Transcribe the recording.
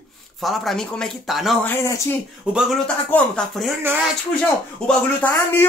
Fala pra mim como é que tá. Não, aí, Netinho, o bagulho tá como? Tá frenético, João. O bagulho tá a mil.